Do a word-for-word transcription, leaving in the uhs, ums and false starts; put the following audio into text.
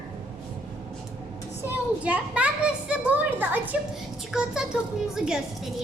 Şey olacak. Ben de size bu arada açıp çikolata topumuzu göstereyim.